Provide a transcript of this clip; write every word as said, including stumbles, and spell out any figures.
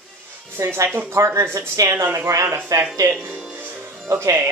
Since I think partners that stand on the ground affect it. Okay.